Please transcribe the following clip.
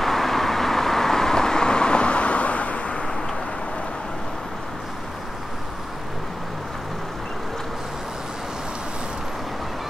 (no speech)